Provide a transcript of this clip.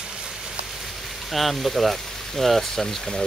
And look at that, the sun's come out.